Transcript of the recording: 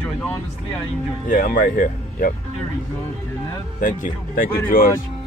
Honestly, I enjoyed. Yeah, I'm right here. Yep. Here you go, Kenneth. Thank you. Thank you, George. Much.